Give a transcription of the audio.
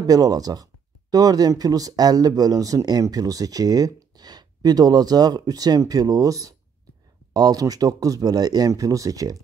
Belə olacaq. 4m plus 50 bölünsün m plus 2. Bir də olacaq 3m plus 69 bölək m plus 2.